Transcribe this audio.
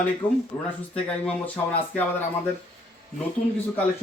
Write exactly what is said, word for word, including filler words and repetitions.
আলাইকুম, রুনা শুজ থেকে আমি মোহাম্মদ শাওন। আজকে আমাদের আমাদের নতুন কিছু কালেকশন।